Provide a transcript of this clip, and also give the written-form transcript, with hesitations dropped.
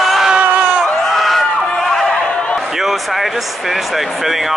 Yo, so I just finished like filling out